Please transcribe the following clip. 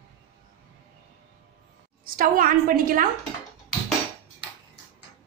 Stove on பண்ணிக்கலாம்.